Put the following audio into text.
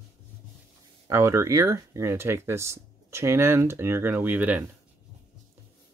Outer ear, you're going to take this chain end and you're going to weave it in.